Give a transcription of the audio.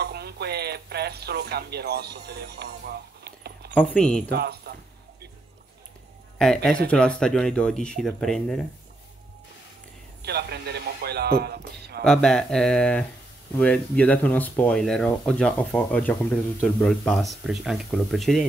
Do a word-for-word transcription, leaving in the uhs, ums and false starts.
Comunque presto lo cambierò sto telefono qua. Ho finito. Basta. Eh, adesso c'ho la stagione dodici da prendere. Che la prenderemo poi la, Oh, la prossima volta. Vabbè, eh, vi ho dato uno spoiler, ho, ho già, ho, ho già completato tutto il Brawl Pass, anche quello precedente.